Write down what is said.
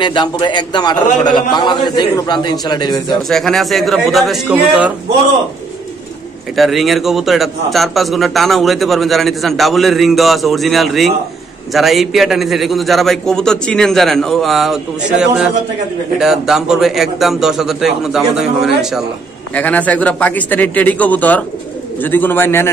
দাম পড়বে একদম 1800 টাকা। বাংলাদেশের যে কোনো প্রান্তে ইনশাআল্লাহ ডেলিভারি দেওয়া হবে। এখানে আছে একজোড়া বুদাপেস্ট কবুতর, এটা রিং এর কবুতর, এটা 4-5 ঘন্টা টানা উড়াইতে পারবেন যারা নিতে চান। ডাবলের রিং দেওয়া আছে, অরিজিনাল রিং। যারা এই পেয়ারটা নিতে, এটা কিন্তু যারা ভাই কবুতর চিনেন জানেন, অবশ্যই আপনার এটা দাম পড়বে একদম 10,000 টাকা, কোনো দামাদামি হবে না ইনশাআল্লাহ। এখানে আছে একজোড়া পাকিস্তানি টেডি কবুতর, যদি কোনো ভাই নেন।